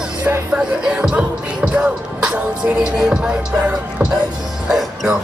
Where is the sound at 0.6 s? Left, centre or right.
Centre.